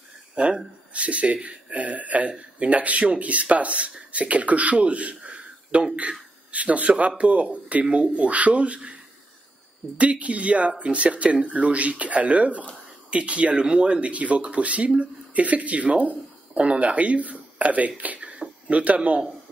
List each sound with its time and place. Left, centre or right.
0.9 s a man's voice: right
9.9 s a man's voice: right